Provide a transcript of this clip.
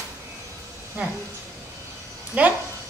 Nah. Dan.